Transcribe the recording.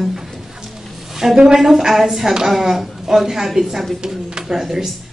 Every one of us have old habits, sabi po ni brothers.